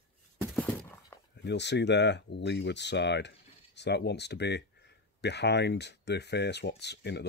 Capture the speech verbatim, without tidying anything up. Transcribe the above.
And you'll see there, leeward side. So that wants to be behind the face what's into the